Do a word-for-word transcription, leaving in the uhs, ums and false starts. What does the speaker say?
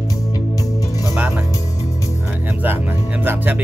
Và bass này. Đấy, em giảm này, em giảm treble.